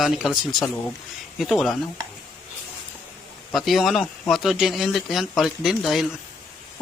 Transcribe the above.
Mechanical seal sa loob. Ito wala na. Pati yung ano, water jet inlet, ayan, palit din dahil.